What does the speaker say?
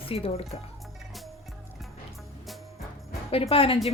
ചെയ്ത് കൊടുക്കുക. ഒരു 15.